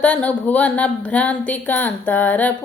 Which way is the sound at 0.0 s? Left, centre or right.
Centre.